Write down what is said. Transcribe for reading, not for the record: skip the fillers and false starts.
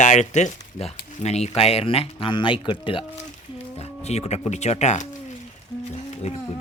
താഴത്ത് ഇതാ ഇങ്ങനെ ഈ കയറിനെ നന്നായി കെട്ടുക. ഇതാ ചീക്കുട്ട പിടിച്ചോട്ടാ. ഒരു പിടി.